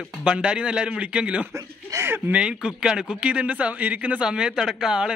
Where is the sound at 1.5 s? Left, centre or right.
Right.